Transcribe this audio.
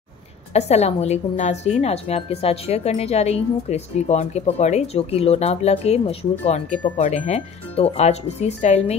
अस्सलामुअलैकुम नाज़रीन, आज मैं आपके साथ शेयर करने जा रही हूँ क्रिस्पी कॉर्न के पकौड़े, जो कि लोनावला के मशहूर कॉर्न के पकौड़े हैं। तो आज उसी स्टाइल में।